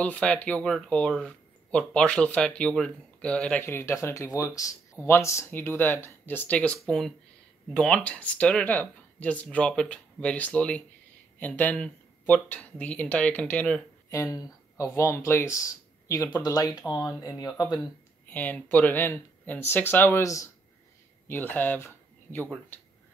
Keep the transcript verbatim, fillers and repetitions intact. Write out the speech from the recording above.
Full fat yogurt or, or partial fat yogurt, uh, it actually definitely works. Once you do that, just take a spoon, don't stir it up, just drop it very slowly, and then put the entire container in a warm place. You can put the light on in your oven and put it in. In six hours, you'll have yogurt.